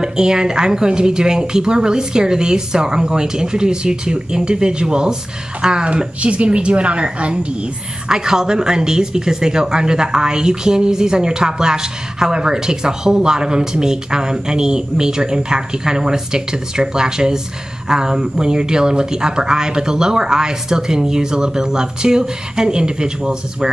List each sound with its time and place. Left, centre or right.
0.0 s speech: centre
8.1 s speech: centre